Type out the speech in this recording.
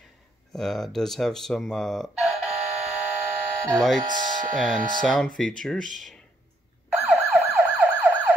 Does have some lights and sound features.